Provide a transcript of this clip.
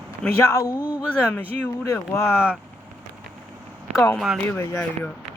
မရဘူးပိုက်ဆံမရှိဘူးတဲ့ကွာ။ကောင်မလေးပဲရိုက်ပြီးတော့။